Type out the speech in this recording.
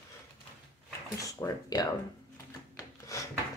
For Scorpio.